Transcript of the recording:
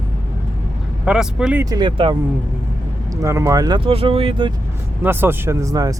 Распылители там нормально тоже вийдуть. Насос ще не знаю,